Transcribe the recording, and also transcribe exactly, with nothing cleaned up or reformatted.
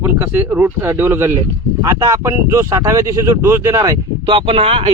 पण कसे route develop झालेले आहे. आता आपण जो साठाव्या दिवशी जो डोस देणार आहे तो आपण हा.